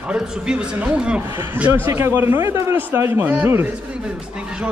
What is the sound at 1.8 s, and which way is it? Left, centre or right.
Speech, right.